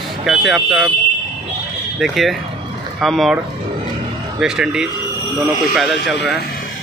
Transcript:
कैसे आप सब? देखिए हम और वेस्ट इंडीज़ दोनों कोई पैदल चल रहे हैं।